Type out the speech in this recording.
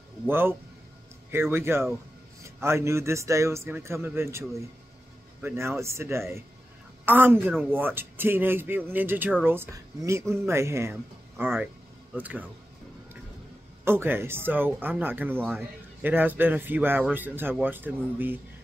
Well, here we go. I knew this day was going to come eventually, but now it's today. I'm going to watch Teenage Mutant Ninja Turtles Mutant Mayhem. Alright, let's go. Okay, so I'm not going to lie. It has been a few hours since I watched the movie.